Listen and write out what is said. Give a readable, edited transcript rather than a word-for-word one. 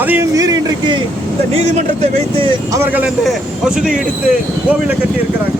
அதையும் மீறி இன்றைக்கு இந்த நீதிமன்றத்தை வைத்து அவர்கள் இந்த மசூதி இடித்து கோவிலை கட்டியிருக்கிறாங்க.